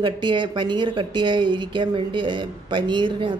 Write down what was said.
പനീർ കട്ടിയായി ഇരിക്കാൻ വേണ്ടി പനീറിനകത്ത്.